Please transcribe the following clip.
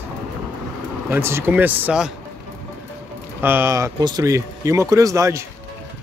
Antes de começar a construir. E uma curiosidade.